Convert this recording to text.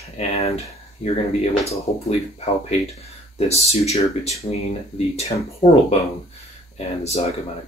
And you're going to be able to hopefully palpate this suture between the temporal bone and the zygomatic.